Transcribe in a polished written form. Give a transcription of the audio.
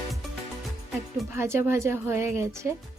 একটু ভাজা ভাজা হয়ে গেছে।